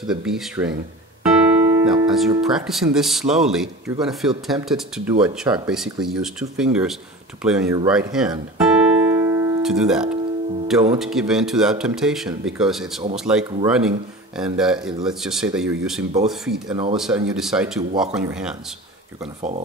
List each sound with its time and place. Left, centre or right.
0.0 s speech: centre
1.2 s music: centre
2.4 s speech: centre
8.5 s music: centre
9.7 s speech: centre
16.6 s speech: centre
16.9 s speech: centre